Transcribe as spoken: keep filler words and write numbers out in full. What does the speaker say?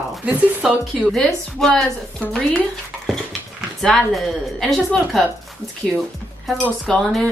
This is so cute. This was three dollars. And it's just a little cup. It's cute. Has a little skull in it.